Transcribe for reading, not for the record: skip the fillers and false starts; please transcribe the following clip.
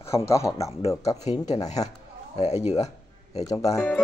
Không có hoạt động được các phím trên này ha. Thì ở giữa thì chúng ta.